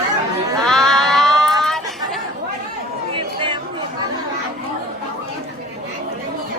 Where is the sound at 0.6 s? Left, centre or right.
Centre.